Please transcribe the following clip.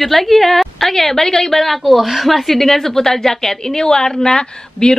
Lanjut lagi ya. Oke, balik lagi bareng aku. Masih dengan seputar jaket. Ini warna biru.